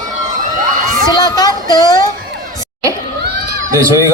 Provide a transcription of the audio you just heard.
Silakan ke 네, 저희가.